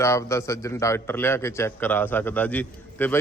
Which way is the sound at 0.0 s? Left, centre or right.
Centre.